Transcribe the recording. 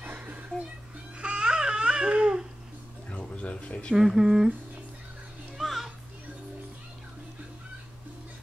Oh, was that a face? Mm-hmm.